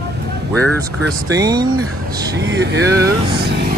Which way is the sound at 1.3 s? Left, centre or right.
Centre.